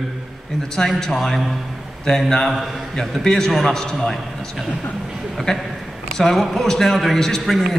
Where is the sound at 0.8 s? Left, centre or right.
Centre.